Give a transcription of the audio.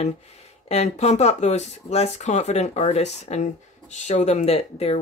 And pump up those less confident artists and show them that their